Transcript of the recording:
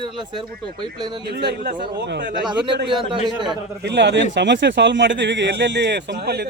ಎಲ್ಲ ಸೇರ್ಬಿಟ್ಟು pipe line ಅಲ್ಲಿ ಸೇರ್ಬಿಟ್ಟು ಎಲ್ಲ ಅದನ್ನೇ ಕುಡಿಯೋ ಅಂತ ಆಗೈತೆ. ಇಲ್ಲ, ಅದೇನು ಸಮಸ್ಯೆ ಸಾಲ್ವ್ ಮಾಡಿದ್ರೆ ಈಗ ಎಲ್ಲೆಲ್ಲಿ ಸಂಪಲ್ಲಿ.